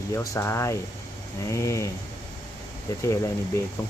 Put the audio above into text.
เลี้ยวซ้าย นี่ เท่ๆเลยนี่เบรกต